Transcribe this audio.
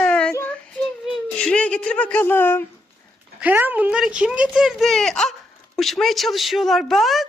Çok sevimli. Şuraya getir bakalım. Karan, bunları kim getirdi? Ah, uçmaya çalışıyorlar bak.